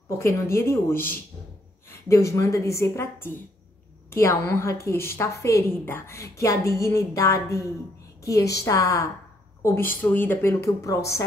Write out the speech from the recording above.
Porque no dia de hoje, Deus manda dizer para ti que a honra que está ferida, que a dignidade que está obstruída pelo que o processo.